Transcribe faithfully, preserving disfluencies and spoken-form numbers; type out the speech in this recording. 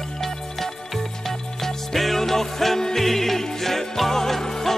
Speel nog een liedje, orgel.